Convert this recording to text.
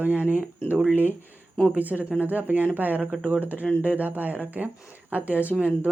ഞാൻ ഉള്ളി മൂപ്പിച്ചെടുക്കണത്. അപ്പോൾ ഞാൻ പയറൊക്കെ ഇട്ട് കൊടുത്തിട്ടുണ്ട്. ഇതാ പയറൊക്കെ അത്യാവശ്യം വെന്ത്.